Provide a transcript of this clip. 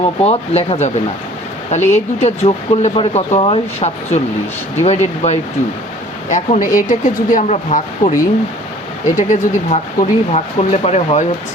পদ লেখা যাবে না। তাহলে এই দুইটা যোগ করলে পরে কত হয়? 47 divided by 2। এখন এটাকে যদি আমরা ভাগ করি, এটাকে যদি ভাগ করি, ভাগ করলে পরে হয় হচ্ছে।